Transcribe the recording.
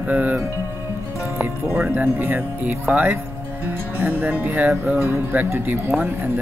A4, then we have A5, and then we have rook back to d1, and